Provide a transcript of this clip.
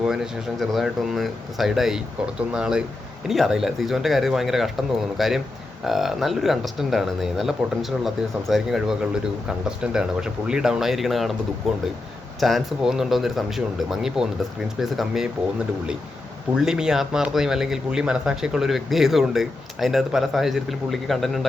പോയതിന് ശേഷം ചെറുതായിട്ടൊന്ന് സൈഡായി. കുറച്ചൊന്നാൾ എനിക്കറിയില്ല, സിജോന്റെ കാര്യം ഭയങ്കര കഷ്ടം തോന്നുന്നു. കാര്യം നല്ലൊരു കണ്ടസ്റ്റന്റാണ്, നല്ല പൊട്ടൻഷ്യലുള്ള അത്യാവശ്യം സംസാരിക്കാൻ കഴിവൊക്കെ ഉള്ളൊരു കണ്ടസ്റ്റന്റാണ്. പക്ഷേ പുള്ളി ഡൗൺ ആയിരിക്കണ കാണുമ്പോൾ ദുഃഖമുണ്ട്. ചാൻസ് പോകുന്നുണ്ടോ എന്നൊരു സംശയമുണ്ട്. മങ്ങി പോകുന്നുണ്ട്, സ്ക്രീൻ സ്പേസ് കമ്മിയായി പോകുന്നുണ്ട്. പുള്ളി ഈ ആത്മാർത്ഥതയും അല്ലെങ്കിൽ പുള്ളി മനസാക്ഷിയൊക്കെ ഉള്ളൊരു വ്യക്തി ആയതുകൊണ്ട് അതിന്റെ അകത്ത് പല സാഹചര്യത്തിലും പുള്ളിക്ക് കണ്ടന്റ്.